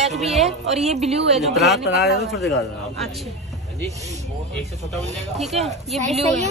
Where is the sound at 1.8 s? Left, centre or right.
Left.